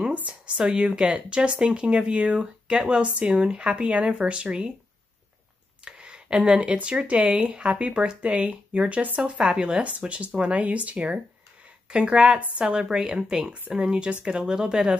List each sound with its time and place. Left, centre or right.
0.3 s speech: centre
5.9 s speech: centre